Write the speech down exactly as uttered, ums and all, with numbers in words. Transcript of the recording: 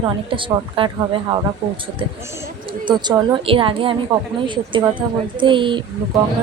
অনেকটা শর্টকাট হবে হাওড়া পৌঁছোতে। তো চলো, এর আগে আমি কখনোই সত্যি কথা বলতে এই গঙ্গা।